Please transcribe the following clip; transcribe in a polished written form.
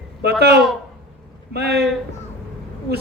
बताओ, मैं।